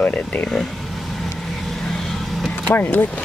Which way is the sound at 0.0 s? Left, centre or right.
Left.